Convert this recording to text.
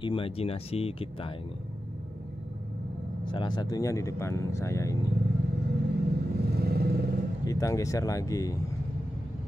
Imajinasi kita ini. Salah satunya di depan saya ini. Kita geser lagi.